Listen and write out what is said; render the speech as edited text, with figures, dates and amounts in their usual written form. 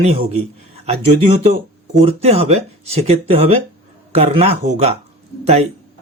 হোগি। আর যদি হতো করতে হবে, সেক্ষেত্রে হবে করনা হোগা। তাই।